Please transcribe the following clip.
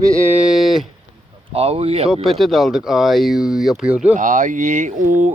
Bir Avu yapıyor. sohbete daldık. Ay yapıyordu. Ay, u.